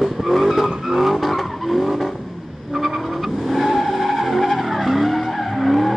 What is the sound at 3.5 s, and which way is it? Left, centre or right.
Vehicle, centre.